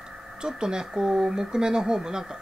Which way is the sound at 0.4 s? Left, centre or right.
Centre.